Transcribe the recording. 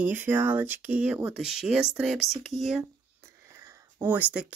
Фіалочки є, от іще стрепсик є. Ось такі.